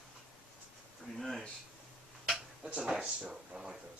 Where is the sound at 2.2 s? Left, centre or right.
Centre.